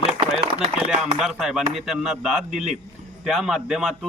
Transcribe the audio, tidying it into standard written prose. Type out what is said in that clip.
प्रयत्न केले, आमदार साहेबांनी त्यांना दाद दिली. त्या माध्यमातून.